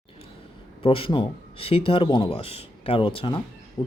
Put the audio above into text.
প্রশ্ন, সীতার বনবাস কার রচনা?